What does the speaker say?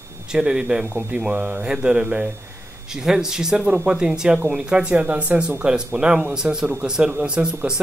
cererile, îmi comprimă headerele și serverul poate iniția comunicația, dar în sensul în care spuneam, în sensul că.